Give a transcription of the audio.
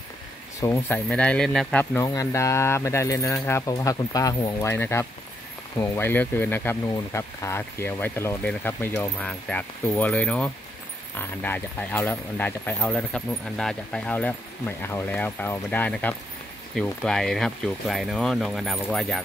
สงสัยไม่ได้เล่นแล้วครับ น้องอันดาไม่ได้เล่นแล้วนะครับ เพราะว่าคุณป้าห่วงไว้นะครับ ห่วงไว้เหลือเกินนะครับนู่นครับ ขาเขี่ยไว้ตลอดเลยนะครับ ไม่ยอมห่างจากตัวเลยเนาะ อันดาจะไปเอาแล้วอันดาจะไปเอาแล้วนะครับนู่นอันดาจะไปเอาแล้วไม่เอาแล้วไปเอาไม่ได้นะครับ อยู่ไกลนะครับอยู่ไกลเนาะน้องอันดาบอกว่าอยาก